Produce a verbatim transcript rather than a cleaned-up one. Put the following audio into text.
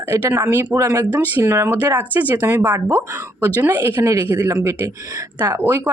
এটা নামিয়ে পুরো আমি একদম শিলনোড়ার মধ্যে রাখছি, যেহেতু আমি বাটবো ওর জন্য এখানে রেখে দিলাম বেটে। তা ওই।